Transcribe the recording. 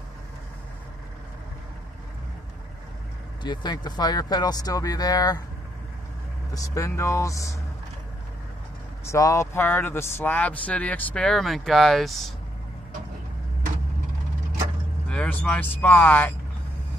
Do you think the fire pit will still be there? The spindles? It's all part of the Slab City experiment, guys. There's my spot.